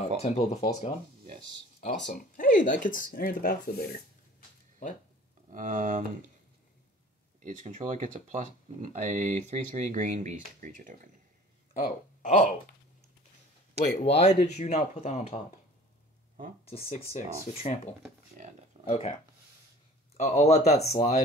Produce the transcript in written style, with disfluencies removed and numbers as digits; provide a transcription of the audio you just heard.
Temple of the False God? Yes. Awesome. Hey, that gets enter the battlefield later. What? Its controller gets a 3/3 green beast creature token. Oh. Oh! Wait, why did you not put that on top? Huh? It's a 6/6 with trample. Yeah, definitely. Okay. I'll let that slide.